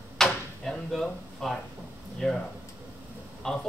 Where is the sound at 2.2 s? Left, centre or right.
Centre.